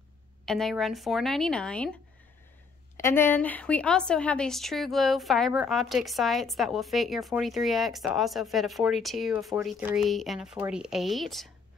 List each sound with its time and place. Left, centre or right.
0.5 s a woman's voice: centre
3.0 s a woman's voice: centre